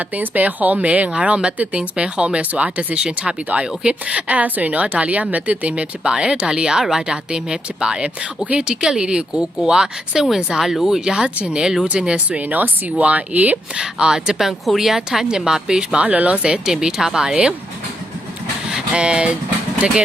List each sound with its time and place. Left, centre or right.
0.0 s speech: right
6.0 s speech: right
12.4 s speech: right
13.0 s speech: right
13.7 s speech: centre
14.3 s speech: centre
16.0 s speech: right
16.4 s speech: centre
18.9 s speech: right